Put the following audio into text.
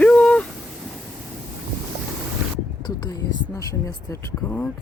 Było. Tutaj jest nasze miasteczko.